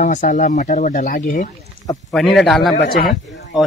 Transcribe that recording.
मसाला मटर व डला गे हे, अब पनीर ला डालना बचे हे। और।